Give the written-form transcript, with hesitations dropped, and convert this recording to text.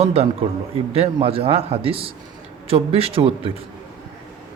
দান করল। ইবনে মাজাহ হাদিস 2474।